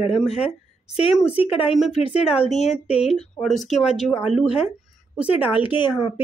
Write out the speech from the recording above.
गर्म है। सेम उसी कढ़ाई में फिर से डाल दिए हैं तेल और उसके बाद जो आलू है उसे डाल के यहाँ पे।